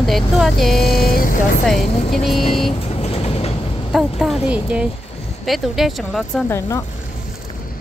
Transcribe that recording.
Để tua chị cho sảy nó chỉ đi tao ta đi chị bé tụ đây chẳng lo cho đời nó.